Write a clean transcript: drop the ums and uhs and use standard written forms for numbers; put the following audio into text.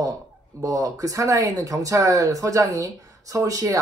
뭐 그 산하에 있는 경찰서장이 서울시에.